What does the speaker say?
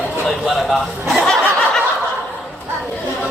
Tulai baraka.